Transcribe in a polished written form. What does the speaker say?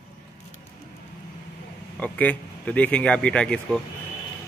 Okay, तो देखेंगे आप बिठा के इसको।